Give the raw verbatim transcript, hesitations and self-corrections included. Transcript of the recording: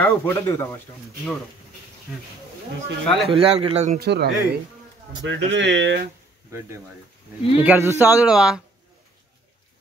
Photo దిగుతా first. ఇంకోరు సుల్యాలకి ఇట్లా చూడరా. బ్రెడ్ ఇక్కడ చూస్తావా చూడవా?